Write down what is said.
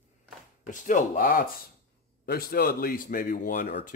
There's still lots. There's still at least maybe one or two.